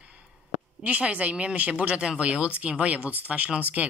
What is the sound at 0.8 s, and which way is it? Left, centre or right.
Speech, right.